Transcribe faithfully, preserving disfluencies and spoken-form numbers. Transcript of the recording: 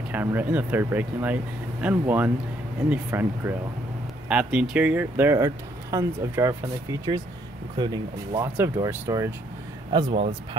Camera in the third braking light and one in the front grille. At the interior, there are tons of driver-friendly features, including lots of door storage, as well as power.